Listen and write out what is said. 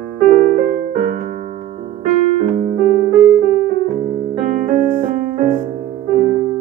(no speech)